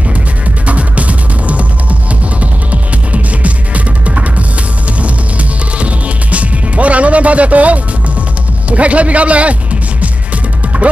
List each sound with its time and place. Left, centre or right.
0.7 s music: right
8.6 s a man's voice: right
10.7 s music: right